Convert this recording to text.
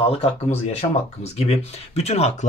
Sağlık hakkımız, yaşam hakkımız gibi bütün haklar.